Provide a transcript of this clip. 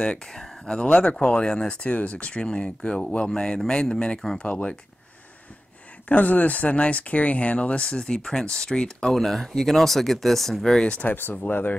The leather quality on this too is extremely good, well made. They're made in the Dominican Republic. Comes with this nice carry handle. This is the Prince Street Ona. You can also get this in various types of leather.